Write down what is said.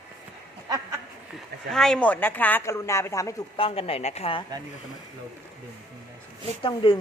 ให้หมดนะคะ กรุณาไปทำให้ถูกต้องกันหน่อยนะคะ ด้านนี้เราสามารถเราดึงขึ้นได้ใช่ไหม ไม่ต้องดึง